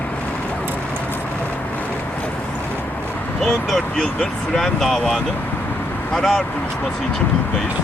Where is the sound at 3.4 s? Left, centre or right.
Centre.